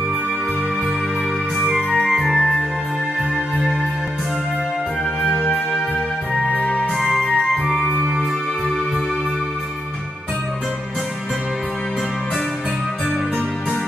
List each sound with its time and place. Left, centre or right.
1.6 s music: centre
5.2 s music: centre
6.5 s music: left
6.9 s music: centre